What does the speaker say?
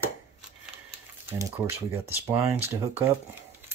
And of course we got the splines to hook up.